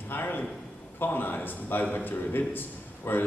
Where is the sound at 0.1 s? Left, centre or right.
Left.